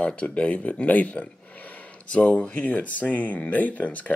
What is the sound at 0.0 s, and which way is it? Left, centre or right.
Speech, left.